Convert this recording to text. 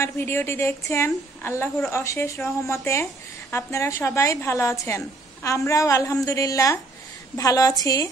ভিডিওটি দেখছেন, আল্লাহর অশেষ রহমতে আপনারা সবাই ভালো আছেন। আমরাও আলহামদুলিল্লাহ ভালো আছি।